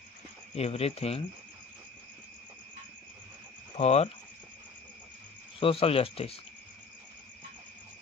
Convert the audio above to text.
Everything for social justice.